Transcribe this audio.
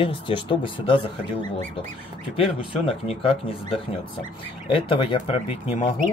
Чтобы сюда заходил воздух. Теперь гусенок никак не задохнется. Этого я пробить не могу.